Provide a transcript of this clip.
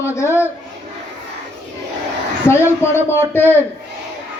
செயல்பட மாட்டேன்.